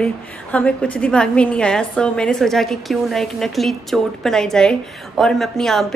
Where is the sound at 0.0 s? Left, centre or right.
Centre.